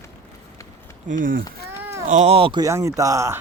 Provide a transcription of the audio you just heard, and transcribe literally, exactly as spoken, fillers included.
응. 어, 그 양이다.